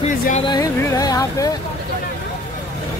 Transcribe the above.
ज़्यादा ही भीड़ है यहाँ पे।